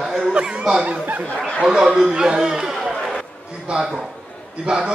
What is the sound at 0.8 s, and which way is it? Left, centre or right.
Speech, right.